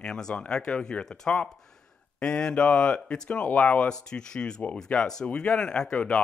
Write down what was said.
Amazon Echo here at the top, and it's going to allow us to choose what we've got. So we've got an Echo Dot.